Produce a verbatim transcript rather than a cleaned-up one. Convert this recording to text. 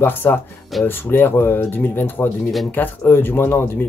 Barça euh, sous l'ère euh, deux mille vingt-trois deux mille vingt-quatre, euh, du moins non, deux mille.